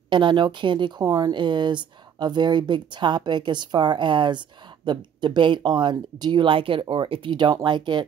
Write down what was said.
And I know candy corn is a very big topic as far as the debate on do you like it or if you don't like it.